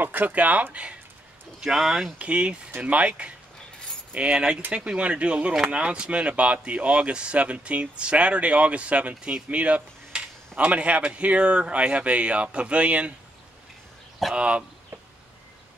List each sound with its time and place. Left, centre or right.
0.0 s speech: right
1.7 s speech: centre
2.1 s speech: right
14.3 s speech: right